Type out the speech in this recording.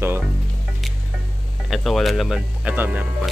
Ito wala laman. Ito meron pa.